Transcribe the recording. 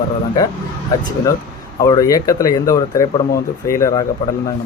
வர்றதாங்க H Vinod. அவரோட இயக்கத்தில் எந்த ஒரு திரைப்படமும் வந்து ஃபெயிலியர் ஆகப்படலைன்னு.